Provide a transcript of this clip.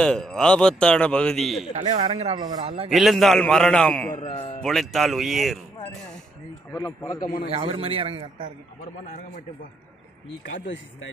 ஆபத்தான பகுதி. தலைவன் இறங்குறாப்ல பாரு, அழகா. விழுந்தால் மரணம், பொழைத்தால் உயிர். அவர்லாம் பழக்கமான அவர் மாதிரி இறங்க கரெக்டா இருக்கு. அவர் மாதிரி இறங்க மாட்டேன்ப்பா. நீ காட்டுவாசி ஸ்டைல்.